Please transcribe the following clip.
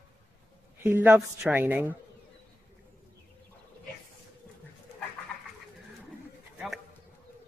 He loves training.